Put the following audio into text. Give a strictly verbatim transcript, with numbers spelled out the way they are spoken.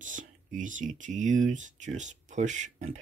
It's easy to use, just push and